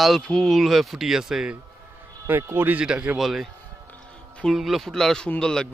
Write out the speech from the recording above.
লাল ফুল হয়ে ফুটিয়ে আছে, মানে কড়ি যেটাকে বলে। ফুলগুলো ফুটলে আরো সুন্দর লাগবে।